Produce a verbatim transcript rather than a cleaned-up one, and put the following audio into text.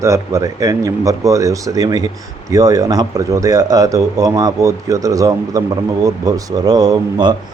వరేణ్యం భర్గో దేవస్య ధీమహి ధియో యో నః ప్రచోదయాత్. ఓమాపో జ్యోతిరసోమృతం బ్రహ్మభూర్భువస్వరోం.